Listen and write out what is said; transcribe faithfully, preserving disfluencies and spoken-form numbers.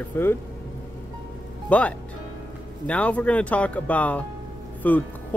Food. But now if we're gonna talk about food.